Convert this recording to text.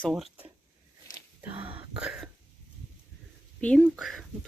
Сорт. Так. Пінк.